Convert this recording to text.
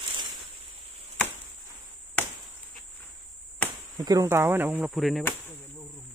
Iki rong tau nek wong mlebu rene, Pak.